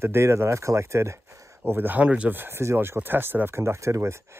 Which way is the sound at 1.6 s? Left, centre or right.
Right.